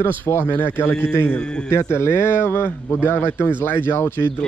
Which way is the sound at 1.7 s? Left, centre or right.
Left.